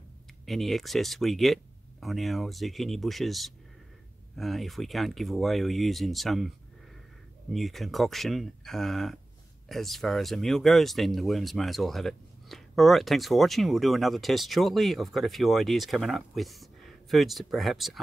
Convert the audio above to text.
Any excess we get on our zucchini bushes, if we can't give away or use in some new concoction as far as a meal goes, then the worms may as well have it. Alright, thanks for watching. We'll do another test shortly. I've got a few ideas coming up with foods that perhaps